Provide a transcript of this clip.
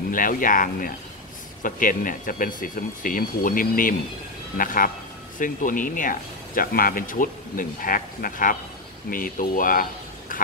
แล้วยางเนี่ยสเก็นเนี่ยจะเป็นสีชมพูนิ่มๆนะครับ ซึ่งตัวนี้เนี่ยจะมาเป็นชุด 1 แพ็คนะครับ มีตัว